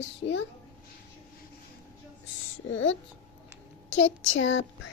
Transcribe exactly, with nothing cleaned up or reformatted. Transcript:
Suyu. Süt. Ketçap.